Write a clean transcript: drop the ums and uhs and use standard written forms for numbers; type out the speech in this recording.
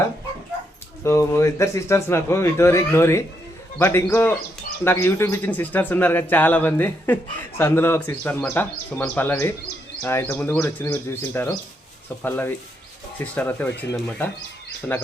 So ఇద్దరు sisters నాకు, విటోరి, glory. But ఇంకో నాకు యూట్యూబ్ ఇచ్చిన సిస్టర్స్ ఉన్నారు కదా చాలా మంది. సో అందులో ఒక సిస్టర్ అనమాట. సో మన పల్లవి, ఇంతకుముందు కూడా వచ్చింది, మీరు చూసింటారు. సో పల్లవి సిస్టర్ అయితే వచ్చిందనమాట. సో నాకు.